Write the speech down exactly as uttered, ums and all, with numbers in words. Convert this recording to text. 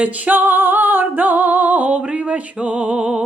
Вечор, добрий вечор.